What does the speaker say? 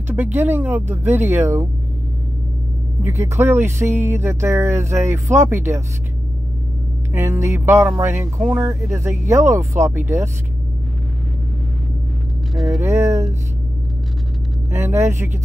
At the beginning of the video, you can clearly see that there is a floppy disk. In the bottom right hand corner, it is a yellow floppy disk. There it is. And as you can